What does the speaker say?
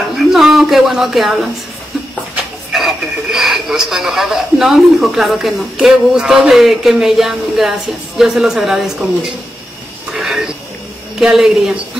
No, qué bueno que hablas. ¿No está enojada? No, mijo, claro que no. Qué gusto de que me llamen, gracias. Yo se los agradezco mucho. Qué alegría.